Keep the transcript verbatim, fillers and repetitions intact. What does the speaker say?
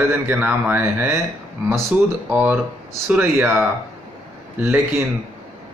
के नाम आए हैं मसूद और सुरैया, लेकिन।